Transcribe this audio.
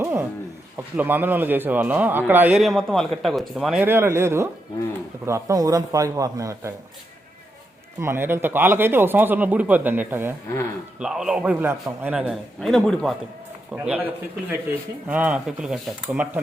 అప్పుడు మందడంలో చేసేవాళ్ళం. అక్కడ ఆ ఏరియా మొత్తం వాళ్ళకి ఎట్టాగ వచ్చింది, మన ఏరియాలో లేదు. ఇప్పుడు మొత్తం ఊరంతా పాకిపోతున్నాయి ఎట్టాగా. మన ఏరియాలో తక్కువ. వాళ్ళకైతే ఒక సంవత్సరంలో బూడిపోద్దండి ఎట్టాగా. లావు లావు పైపులు వేస్తాం అయినా కానీ అయినా బూడిపోతాయి. తెల్లగా పెక్కులు కట్టేసి. పెక్కులు కట్టారు మట్ట.